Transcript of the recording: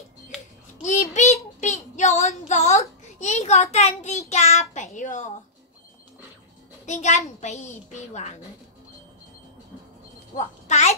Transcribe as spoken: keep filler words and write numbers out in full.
二 B 別用咗呢個真之加比喎，點解唔俾二 B 玩呢？哇！大。